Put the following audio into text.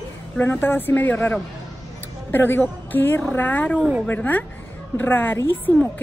Lo he notado así medio raro. Pero digo, qué raro, ¿verdad? Rarísimo.